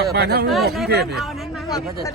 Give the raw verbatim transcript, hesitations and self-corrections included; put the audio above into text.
บ้านเฮาหรือกรุงเทพนี่ เอานั้นมา เขาจะ